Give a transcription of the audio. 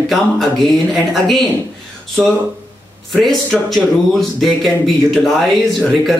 Come again and again. So phrase structure rules, they can be utilized.